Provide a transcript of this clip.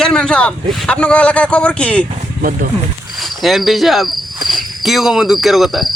Chairman সাহেব, আপনার এলাকার খবর কি? এমপি সাহেব, কি কম দুঃখের কথা।